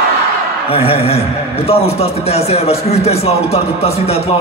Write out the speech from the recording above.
Hei, hei, hei. Nyt alusta asti tehdään selväksi. Yhteislaulu tarkoittaa sitä, että.